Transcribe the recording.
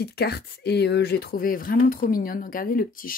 Petite carte et j'ai trouvé vraiment trop mignonne. Regardez le petit